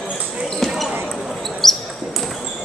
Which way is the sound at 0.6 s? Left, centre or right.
Centre.